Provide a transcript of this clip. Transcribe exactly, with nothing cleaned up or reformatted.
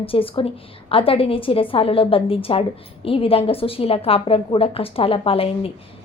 చేసుకుని అతడిని చెరసాలలో బంధించాడు. ఈ విధంగా సుశీల కాపురం కూడా కష్టాల పాలైంది.